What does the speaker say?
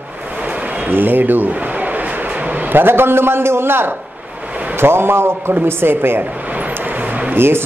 లేడు. 11 మంది ఉన్నారు, తోమా ఒక్కడు మిస్ అయిపోయాడు. యేసు.